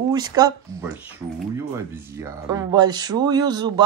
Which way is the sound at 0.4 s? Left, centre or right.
Centre.